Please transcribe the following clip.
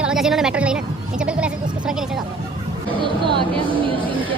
जैसे इन्होंने मेट्रो चलाई ना नीचे, बिल्कुल ऐसे उसको सुरंग के नीचे जाता। दोस्तों आ गए हम म्यूजियम के।